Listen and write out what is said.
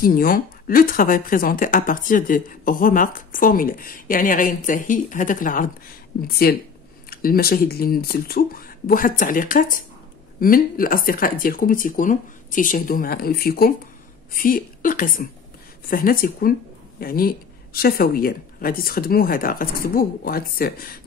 Le travail présenté à partir des remarques formulées. يعني غينتهي هذاك العرض ديال المشاهد اللي نزلتو بواحد التعليقات من الأصدقاء ديالكم اللي تيكونوا تيشاهدوا فيكم في القسم. فهنا تيكون يعني شفويا، غادي تخدموا هذا، غتكتبوه.